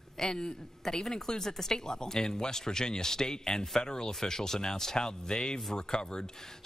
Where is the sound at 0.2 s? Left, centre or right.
Left.